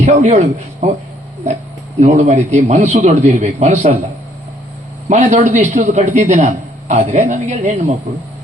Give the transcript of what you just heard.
ಅವಳು ಹೇಳುದು, ನೋಡು ಮರಿತಿ, ಮನಸ್ಸು ದೊಡ್ಡದಿರ್ಬೇಕು, ಮನಸ್ಸಲ್ಲ. ಮನೆ ದೊಡ್ಡದು ಇಷ್ಟು ಕಟ್ತಿದ್ದೆ ನಾನು, ಆದರೆ ನನಗೆ ಎರಡು ಹೆಣ್ಣು ಮಕ್ಕಳು.